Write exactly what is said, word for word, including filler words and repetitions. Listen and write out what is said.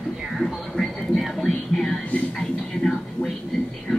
Here, full of friends and family, and I cannot wait to see her.